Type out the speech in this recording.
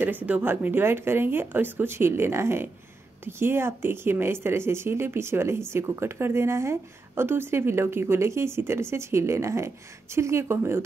तरह से दो भाग में डिवाइड करेंगे और इसको छील लेना है। तो ये आप देखिए, मैं इस तरह से छील ले, पीछे वाले हिस्से को कट कर देना है और दूसरे भी लौकी को लेके इसी तरह से छील लेना है। छिलके को हमें।